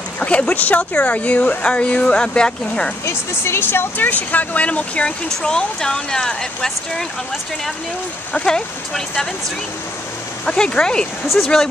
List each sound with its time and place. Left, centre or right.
0.2 s speech: left
3.1 s speech: left
4.1 s speech: left; by 7.1 s centre
8.3 s speech: centre
10.4 s speech: centre